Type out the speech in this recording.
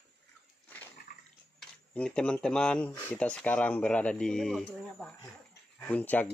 Ini teman-teman, kita sekarang berada di puncak.